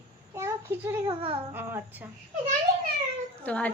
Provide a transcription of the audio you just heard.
খিচুড়ি খাবো। ও আচ্ছা। তো আজ।